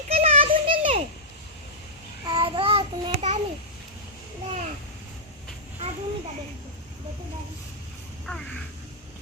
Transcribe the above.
അതുണ്ടല്ലേ? അതോ ആക്കുന്നതാണ്. അതും. ആ.